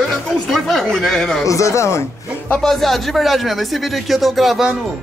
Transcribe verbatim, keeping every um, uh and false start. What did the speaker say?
Os dois foi ruim, né, Renan? Os dois foi ruim. Rapaziada, de verdade mesmo, esse vídeo aqui eu tô gravando.